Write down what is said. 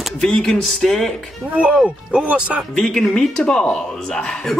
Vegan steak. Whoa! Oh, what's that? Vegan meatballs.